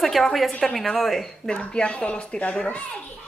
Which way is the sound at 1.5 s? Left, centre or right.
Left.